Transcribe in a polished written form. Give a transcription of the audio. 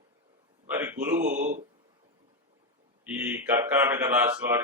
మరి గురువు ఈ కర్కాటక రాశి వారి